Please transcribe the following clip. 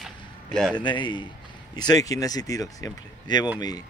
Claro. ¿Entendés? Y soy gimnasia y tiro siempre. Llevo mi.